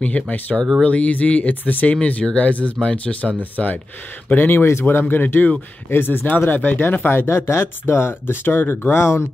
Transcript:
Me hit my starter really easy. It's the same as your guys's, mine's just on the side. But anyways, what I'm going to do is now that I've identified that that's the starter ground.